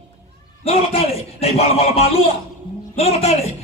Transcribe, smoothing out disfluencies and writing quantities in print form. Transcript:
Na cava tale? Na ivalavala malua. Na cava tale?